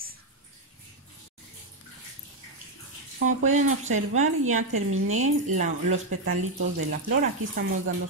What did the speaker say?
Como pueden observar, ya terminé los petalitos de la flor. Aquí estamos dando